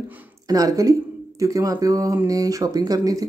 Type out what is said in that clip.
अनारकली, क्योंकि वहाँ पे वो हमने शॉपिंग करनी थी।